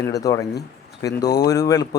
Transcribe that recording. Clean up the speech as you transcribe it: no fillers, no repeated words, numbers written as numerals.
അങ്ങോട്ട് തുടങ്ങി. അപ്പോൾ എന്തോ ഒരു വെളുപ്പം.